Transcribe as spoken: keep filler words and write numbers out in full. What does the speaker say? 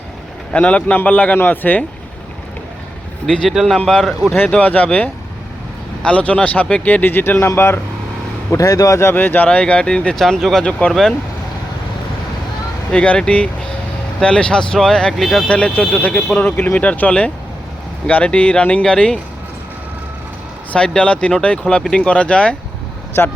Analogue number লাগানো আছে, digital number উঠাই দেওয়া যাবে। আলোচনা সাপেক্ষে ডিজিটাল নাম্বার উঠাই দেওয়া যাবে। যারা এই গাড়িটি নিতে চান, যোগাযোগ করবেন। এই গাড়িটি তেলে সাশ্রয়, এক লিটার তেলে চোদ্দো থেকে পনেরো কিলোমিটার চলে। গাড়িটি রানিং গাড়ি, সাইড ডালা তিনোটাই খোলা ফিটিং করা যায়। চারটা।